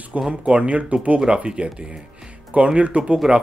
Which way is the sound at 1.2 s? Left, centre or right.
Right.